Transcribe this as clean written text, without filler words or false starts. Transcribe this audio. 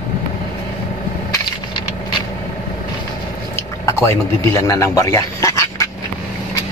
Ako ay magbibilang na ng barya.